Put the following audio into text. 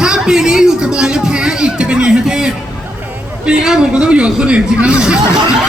ถ้าปีนี้อยู่กับบอยแล้วแพ้อีกจะเป็นไงฮะเทศ ปีหน้าผมก็ต้องอยู่กับคนอื่นจริงครับผม